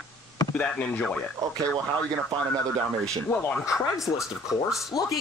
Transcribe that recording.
that and enjoy it. Okay, well, how are you going to find another Dalmatian? Well, on Craigslist, of course. Looky.